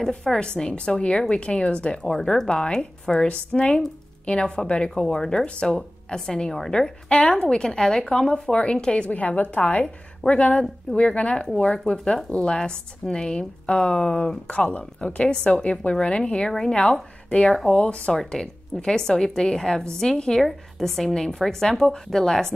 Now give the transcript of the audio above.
The first name. So here we can use the order by first name in alphabetical order, so ascending order, and we can add a comma for in case we have a tie. We're gonna work with the last name column. Okay, so if we run in here right now, they are all sorted. Okay, so if they have Z here, the same name, for example, the last